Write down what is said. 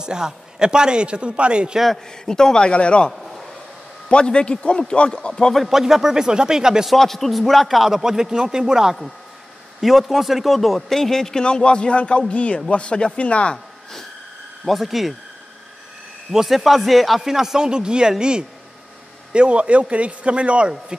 Serrar. É parente, é tudo parente. É. Então vai, galera, ó. Pode ver que como que, ó, pode ver a perfeição. Já peguei cabeçote, tudo esburacado, ó, pode ver que não tem buraco. E outro conselho que eu dou, tem gente que não gosta de arrancar o guia, gosta só de afinar. Mostra aqui. Você fazer a afinação do guia ali, eu creio que fica melhor.